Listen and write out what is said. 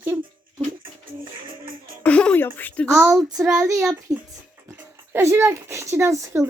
Yapıştırdı. Altralde yap hit. Ya şimdi keçiden sıkıldım.